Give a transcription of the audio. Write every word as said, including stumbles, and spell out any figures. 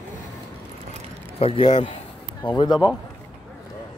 Fait que, euh, on va d'abord.